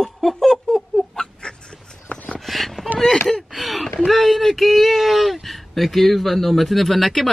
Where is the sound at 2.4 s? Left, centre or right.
Centre.